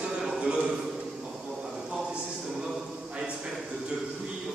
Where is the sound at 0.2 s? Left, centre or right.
Centre.